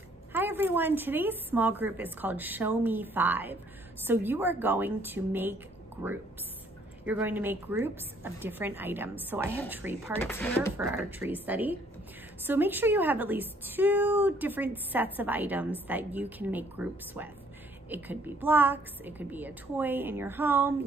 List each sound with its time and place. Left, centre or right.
0.3 s a woman's voice: centre
10.1 s a woman's voice: centre
10.9 s a woman's voice: centre